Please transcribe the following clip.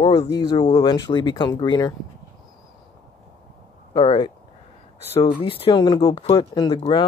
Or these will eventually become greener. Alright, so these two I'm gonna go put in the ground.